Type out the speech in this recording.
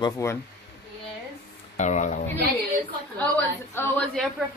Phone? Yes. Anyways, how was your